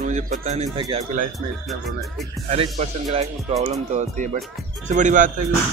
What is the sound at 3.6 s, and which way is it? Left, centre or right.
Speech, right.